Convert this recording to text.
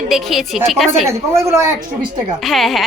দেখিয়েছি, ঠিক আছে? কমে এগুলো 120 টাকা। হ্যাঁ হ্যাঁ।